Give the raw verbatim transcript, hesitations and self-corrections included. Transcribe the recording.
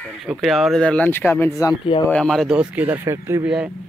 शुक्रिया। और इधर लंच का भी इंतज़ाम किया हुआ है, हमारे दोस्त की इधर फैक्ट्री भी है।